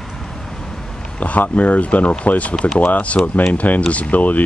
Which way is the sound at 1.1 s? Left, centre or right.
Left.